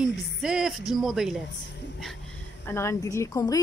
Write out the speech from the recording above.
بزاف د الموديلات، أنا غندير لكم غير.